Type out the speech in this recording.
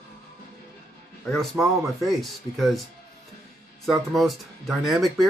I got a smile on my face because it's not the most dynamic beer.